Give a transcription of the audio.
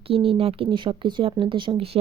কিনি না কিনি সব কিছু আপনাদের সঙ্গে।